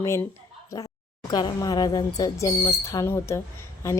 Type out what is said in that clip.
Main Tukaram महाराजांचं जन्मस्थान होतं. आणि.